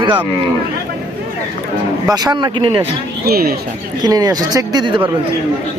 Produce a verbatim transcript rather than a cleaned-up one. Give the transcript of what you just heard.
গাব বাসার না কিনে নিয়ে আসেন? কিনে নিয়ে আসা। কিনে নিয়ে আসে, চেক দিয়ে দিতে পারবেন তো?